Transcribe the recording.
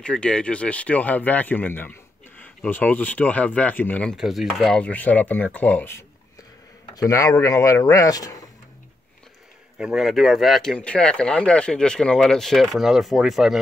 Gauges, they still have vacuum in them. Those hoses still have vacuum in them because these valves are set up and they're closed. So now we're going to let it rest, and we're going to do our vacuum check, and I'm actually just going to let it sit for another 45 minutes.